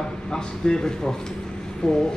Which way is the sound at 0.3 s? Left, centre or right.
Left.